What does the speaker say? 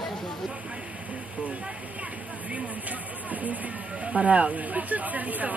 Pa realno.